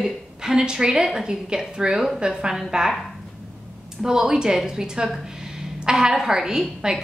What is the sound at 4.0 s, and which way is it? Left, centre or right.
A woman's voice, centre.